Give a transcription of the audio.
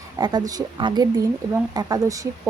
একাদশীর আগের দিন এবং একাদশীর।